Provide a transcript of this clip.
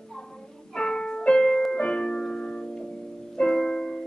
(no speech)